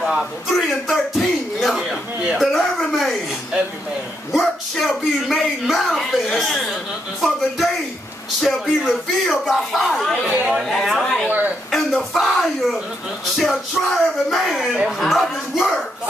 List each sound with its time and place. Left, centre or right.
0.0 s speech: centre
4.3 s speech: centre
10.2 s speech: centre
10.7 s chatter: centre
11.7 s a sound: centre
13.4 s music: centre
14.9 s speech: centre